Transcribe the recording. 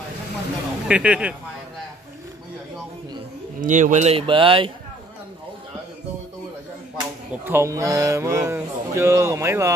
Nhiều bì lì bơi. Một thùng chưa còn mấy lo.